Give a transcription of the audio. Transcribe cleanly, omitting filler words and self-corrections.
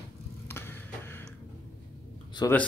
So this